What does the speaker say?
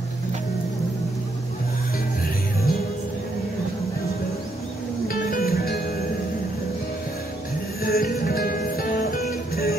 (no speech)